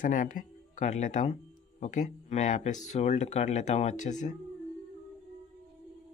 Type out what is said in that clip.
यहाँ पे कर लेता हूँ। ओके, मैं यहाँ पे सोल्ड कर लेता हूँ अच्छे से।